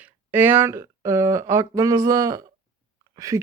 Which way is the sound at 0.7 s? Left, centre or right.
Right.